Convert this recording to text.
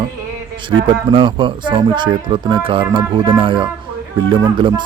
ശ്രീ പത്മനാഭ സ്വാമി ക്ഷേത്രത്തിന് കാരണഭൂതനായ വില്വമംഗലം.